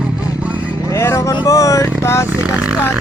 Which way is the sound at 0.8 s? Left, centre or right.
Left.